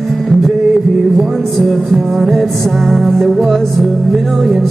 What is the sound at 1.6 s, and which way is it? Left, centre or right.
Music, centre.